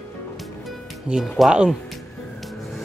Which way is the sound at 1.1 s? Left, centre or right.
Right.